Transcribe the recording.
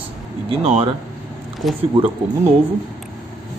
Ignora, configura como novo.